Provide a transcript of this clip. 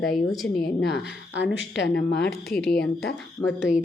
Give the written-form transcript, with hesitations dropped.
ಯೋಜನೆಯನ್ನು ಅನುಷ್ಠಾನ ಮಾಡ್ತೀರಿ ಅಂತ ಮತ್ತು.